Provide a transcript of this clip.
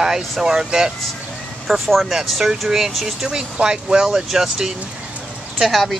So our vets performed that surgery, and she's doing quite well adjusting to having